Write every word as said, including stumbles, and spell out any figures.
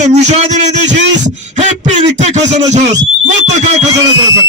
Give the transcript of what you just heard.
Mücadele edeceğiz. Hep birlikte kazanacağız. Mutlaka kazanacağız.